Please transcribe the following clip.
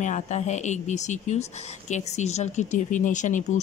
आता है एक BCQs कि एक्सीजनल की डेफिनेशन ही पूछ।